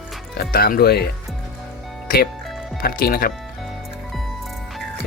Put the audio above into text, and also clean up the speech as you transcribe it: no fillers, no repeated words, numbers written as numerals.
ก็ตามด้วย เทปพันกิ่งนะครับ